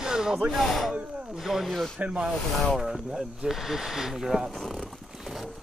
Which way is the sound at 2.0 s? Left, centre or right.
Right.